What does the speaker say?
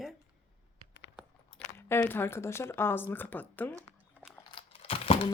Evet arkadaşlar, ağzını kapattım.